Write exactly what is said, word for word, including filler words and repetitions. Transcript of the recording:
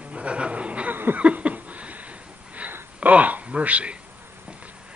Oh, mercy.